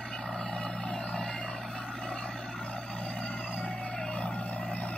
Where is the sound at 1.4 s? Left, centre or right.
Left.